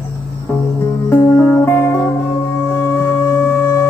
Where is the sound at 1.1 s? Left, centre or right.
Left.